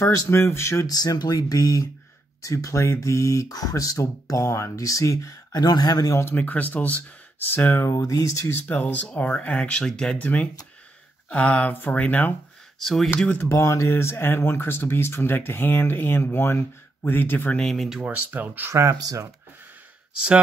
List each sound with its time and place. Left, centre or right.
0.0 s speech: left
0.8 s speech: left
6.3 s speech: left
7.9 s speech: left
8.6 s speech: left
12.8 s speech: centre
13.5 s speech: left
17.6 s speech: centre
18.0 s speech: right
18.7 s speech: right